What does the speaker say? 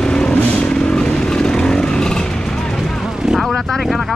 Ah, ulah tarik karena.